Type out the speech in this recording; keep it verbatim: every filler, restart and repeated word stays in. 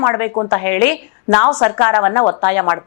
ಮಾಡಬೇಕು ಅಂತ ಹೇಳಿ ನಾವು ಸರ್ಕಾರವನ್ನ ಒತ್ತಾಯ ಮಾಡ್ತಾ.